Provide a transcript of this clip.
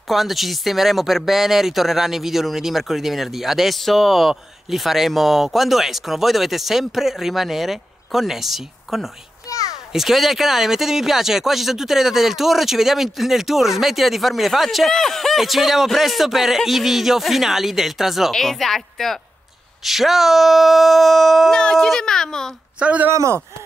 Quando ci sistemeremo per bene ritorneranno i video lunedì, mercoledì e venerdì. Adesso li faremo quando escono. Voi dovete sempre rimanere connessi con noi. Iscrivetevi al canale, mettete mi piace, qua ci sono tutte le date del tour. Ci vediamo nel tour, smettila di farmi le facce. E ci vediamo presto per i video finali del trasloco. Esatto. Ciao! No, chiude Mamo. Saluta Mamo.